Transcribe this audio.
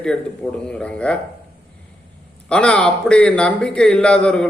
எடுத்து போடுங்கிறாங்க. ஆனால் அப்படி நம்பிக்கை இல்லாதவர்கள்.